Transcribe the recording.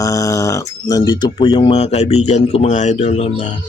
Nandito po yung mga kaibigan ko, mga idol, no, na.